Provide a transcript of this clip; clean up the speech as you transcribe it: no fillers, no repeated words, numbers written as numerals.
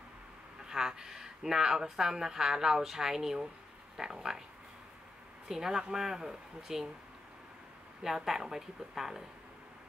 นะคะนาออกซัมนะคะ เราใช้นิ้วแตะลงไป สีน่ารักมากเหอะจริงๆ แล้วแตะลงไปที่เปลือกตาเลย